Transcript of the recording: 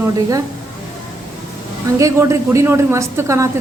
ನೋಡ್ರಿ ಈಗ. ಹಂಗೆ ನೋಡ್ರಿ, ಗುಡಿ ನೋಡ್ರಿ, ಮಸ್ತ್ ಕಾಣತೈತಿ.